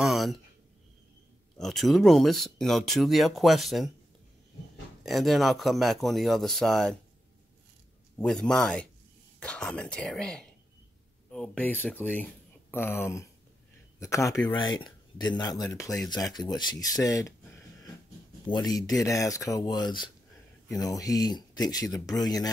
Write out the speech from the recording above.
On to the rumors, to the question, and then I'll come back on the other side with my commentary. So basically, the copyright did not let it play exactly what she said. What he did ask her was, he thinks she's a brilliant